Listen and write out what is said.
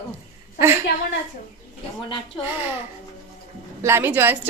সবাই কেমন আছো? কেমন আছো? লামি জয়শ্রী।